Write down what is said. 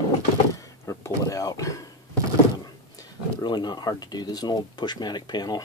Or pull it out. Really not hard to do. This is an old Pushmatic panel.